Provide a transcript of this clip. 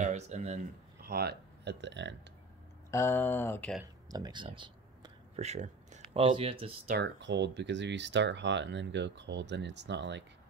Hours and then hot at the end. Okay. That makes sense. For sure. Well, because you have to start cold, because if you start hot and then go cold, then it's not like.